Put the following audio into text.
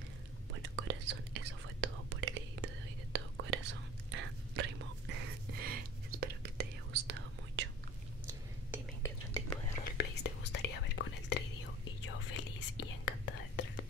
Bueno, corazón, eso fue todo por el videito de hoy, de todo corazón. Ah, rimo. Espero que te haya gustado mucho. Dime qué otro tipo de roleplays te gustaría ver con el tridio y yo feliz y encantada de traerte.